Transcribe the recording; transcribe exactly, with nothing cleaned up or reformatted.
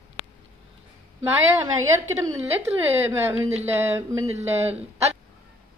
معايا معيار كده من اللتر، من ال من ال.